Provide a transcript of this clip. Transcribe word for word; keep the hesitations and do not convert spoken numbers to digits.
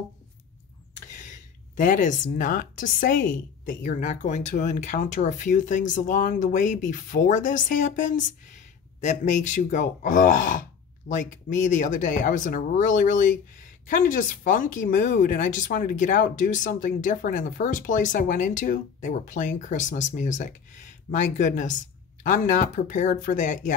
That is not to say that you're not going to encounter a few things along the way before this happens that makes you go, oh, like me the other day. I was in a really, really kind of just funky mood, and I just wanted to get out, do something different. And the first place I went into, they were playing Christmas music. My goodness, I'm not prepared for that yet.